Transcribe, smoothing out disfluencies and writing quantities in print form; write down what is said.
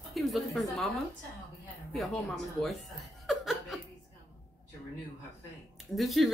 He was looking for his mama. He a whole mama's boy. My baby's coming to renew her faith. Did she